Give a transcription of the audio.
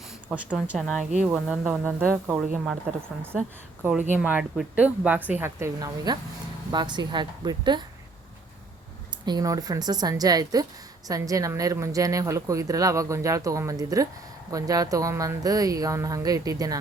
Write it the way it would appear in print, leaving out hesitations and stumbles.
ಅಷ್ಟೊಂದು ಚೆನ್ನಾಗಿ ಒಂದೊಂದು ಒಂದೊಂದು ಕೌಳಿಗೆ ಮಾಡ್ತಾರೆ ಫ್ರೆಂಡ್ಸ್. ಕೌಳಿಗೆ ಮಾಡಿಬಿಟ್ಟು ಬಾಕ್ಸಿಗೆ ಹಾಕ್ತೇವೆ ನಾವೀಗ. ಬಾಕ್ಸಿಗೆ ಹಾಕಿಬಿಟ್ಟು ಈಗ ನೋಡಿ ಫ್ರೆಂಡ್ಸ್, ಸಂಜೆ ಆಯಿತು. ಸಂಜೆ ನಮ್ಮ ಮನೆಯವ್ರು ಮುಂಜಾನೆ ಹೊಲಕ್ಕೆ ಹೋಗಿದ್ರಲ್ಲ, ಅವಾಗ ಗೊಂಜಾಳ ತೊಗೊಂಬಂದಿದ್ರು. ಗೊಂಜಾಳ ತೊಗೊಂಬಂದು ಈಗ ಅವ್ನು ಹಂಗೆ ಇಟ್ಟಿದ್ದೆ ನಾನು.